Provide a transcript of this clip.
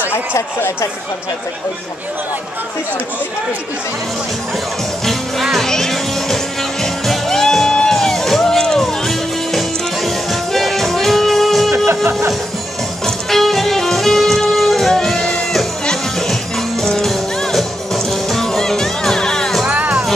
I texted Clementine, it's like, oh, you have to.